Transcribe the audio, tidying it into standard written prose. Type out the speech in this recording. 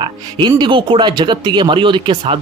ಇಂದಿಗೂ ಕೂಡ ಜಗತ್ತಿಗೆ ಮರೆಯೋದಕ್ಕೆ ಸಾಧ್ಯ.